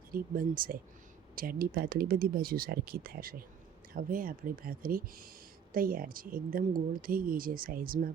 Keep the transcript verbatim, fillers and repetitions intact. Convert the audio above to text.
બનશે. જાડી પાતળી બધી બાજુ સરખી થશે. હવે આપણી ભાખરી તૈયાર છે, એકદમ ગોળ થઈ ગઈ છે સાઇઝમાં.